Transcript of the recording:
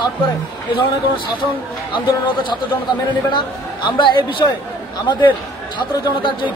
করে এই ধরনের কোনো শাসন আন্দোলনরত ছাত্র জনতা মেনে নেবে না। আমরা এ বিষয়ে আমাদের ছাত্র জনতার যে